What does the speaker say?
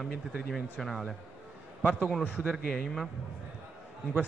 Ambiente tridimensionale. Parto con lo shooter game. In questo